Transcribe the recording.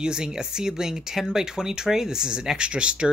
Using a Seedling 10 by 20 tray. This is an extra sturdy.